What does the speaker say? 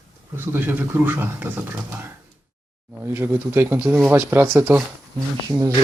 Po prostu to się wykrusza ta zaprawa. No i żeby tutaj kontynuować pracę, to musimy